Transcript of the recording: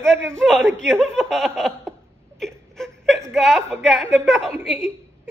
I just want to give up. Has God forgotten about me?